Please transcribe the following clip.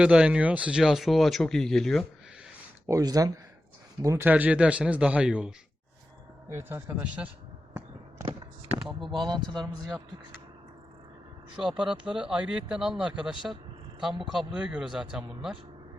Dayanıyor. Sıcağa soğuğa çok iyi geliyor. O yüzden bunu tercih ederseniz daha iyi olur. Evet arkadaşlar. Kablo bağlantılarımızı yaptık. Şu aparatları ayrıyetten alın arkadaşlar. Tam bu kabloya göre zaten bunlar.